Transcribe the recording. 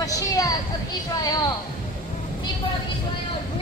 Mashiach of Israel. People of Israel.